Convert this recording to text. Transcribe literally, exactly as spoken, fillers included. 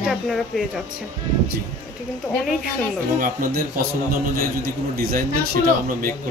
আপনারা পেয়ে যাচ্ছেন। জি, এটা কিন্তু অনেক সুন্দর। এবং আপনাদের পছন্দ অনুযায়ী যদি কোনো ডিজাইন দেন সেটাও আমরা মেক।